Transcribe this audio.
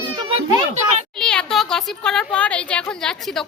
এত গসিপ করার পর এই যে এখন যাচ্ছি।